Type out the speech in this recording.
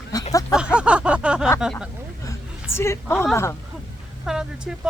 7번함. 사람들 7번.